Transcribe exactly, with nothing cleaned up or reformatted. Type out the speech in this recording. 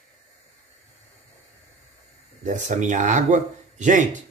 Dessa minha água. Gente,